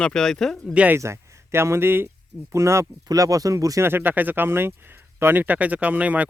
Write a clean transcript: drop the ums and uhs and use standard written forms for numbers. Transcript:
आपल्याला इथं द्यायचं आहे. त्यामध्ये पुन्हा फुलापासून बुरशीनाशक टाकायचं काम नाही, टॉनिक टाकायचं काम नाही.